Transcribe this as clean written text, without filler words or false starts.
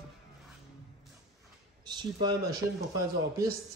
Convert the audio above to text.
Super machine pour faire du hors-piste.